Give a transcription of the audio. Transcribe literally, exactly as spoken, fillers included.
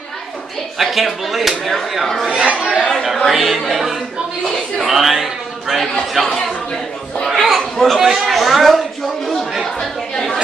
I can't believe here we are. Got Randy, Mike, Randy, John. Where are John, John who?